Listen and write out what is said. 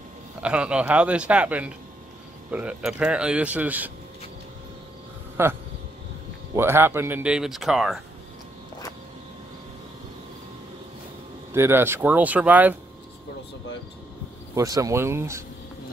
I don't know how this happened, but apparently this is what happened in David's car. Did a squirrel survive? Squirrel survived. With some wounds?